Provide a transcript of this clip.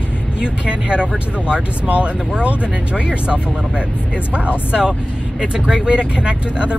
You can head over to the largest mall in the world and enjoy yourself a little bit as well. So it's a great way to connect with other